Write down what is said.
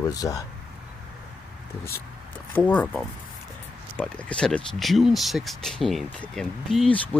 Was four of them. But like I said, it's June 16th, and these would